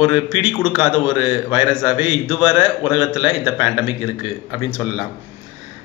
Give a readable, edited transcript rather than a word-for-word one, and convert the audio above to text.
ஒரு பிடி கொடுக்காத ஒரு வைரஸாகவே இதுவரை உலகத்தில் இந்த பேண்டமிக் இருக்குது அப்படின்னு சொல்லலாம்.